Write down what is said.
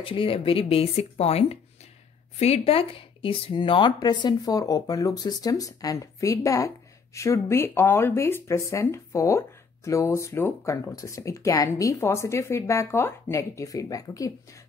Actually a very basic point. Feedback is not present for open loop systems and feedback should be always present for closed loop control system. It can be positive feedback or negative feedback. Okay.